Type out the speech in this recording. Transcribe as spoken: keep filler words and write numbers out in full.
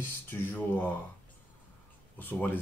Toujours euh, recevoir les